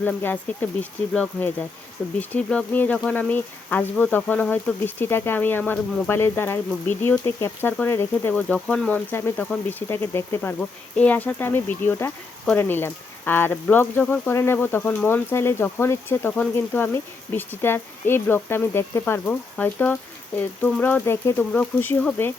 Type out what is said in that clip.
ভাবলাম কি আজকে একটা বৃষ্টির ব্লগ হয়ে যায়। তো বৃষ্টির ব্লগ নিয়ে যখন আমি আসবো তখন হয়তো বৃষ্টিটাকে আমি আমার মোবাইলের দ্বারা ভিডিওতে ক্যাপচার করে রেখে দেবো, যখন মন চায় আমি তখন বৃষ্টিটাকে দেখতে পারবো। এই আশাতে আমি ভিডিওটা করে নিলাম। আর ব্লগ যখন করে নেব তখন মন চাইলে যখন ইচ্ছে তখন কিন্তু আমি বৃষ্টিটার এই ব্লগটা আমি দেখতে পারবো। হয়তো তোমরাও দেখে তোমরাও খুশি হবে।